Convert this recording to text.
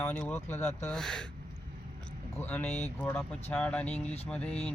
नावाने ओळखलं जातं. आणि घोडा पछाड आणि इंग्लिशमध्ये.